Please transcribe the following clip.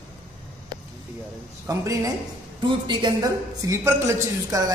Company ने 250 के अंदर sleeper clutch use करा।